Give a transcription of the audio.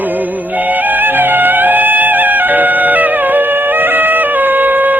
(no speech)